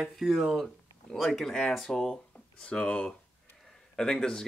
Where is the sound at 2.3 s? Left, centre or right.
Left.